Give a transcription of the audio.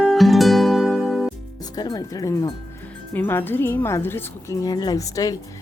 नमस्कार मैत्रिणींनो, मी Madhuri, Madhuri's cooking and lifestyle.